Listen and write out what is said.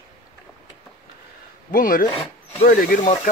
Bunları böyle bir matkap.